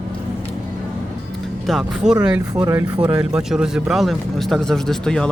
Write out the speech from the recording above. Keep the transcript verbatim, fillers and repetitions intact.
Так, форель, форель, форель. Бачу, розібрали. Ось так завжди стояла.